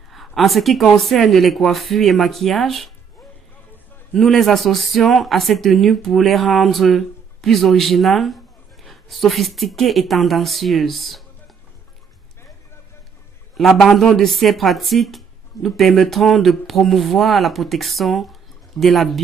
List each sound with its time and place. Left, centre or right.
0.1 s a woman's voice: centre
4.1 s a woman's voice: centre
13.6 s a woman's voice: centre